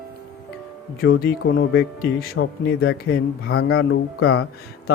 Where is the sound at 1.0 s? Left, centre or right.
Left.